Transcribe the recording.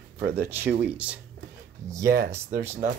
For the Chewies. Yes, there's nothing.